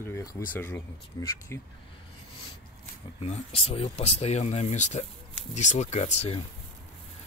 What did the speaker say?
Я их высажу вот в мешки вот на свое постоянное место дислокации.